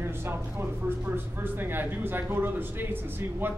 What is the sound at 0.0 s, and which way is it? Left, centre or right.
Speech, right.